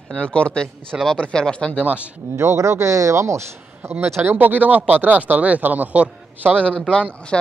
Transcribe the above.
En el corte y se le va a apreciar bastante más. Yo creo que, vamos, me echaría un poquito más para atrás, tal vez, a lo mejor, ¿sabes? En plan,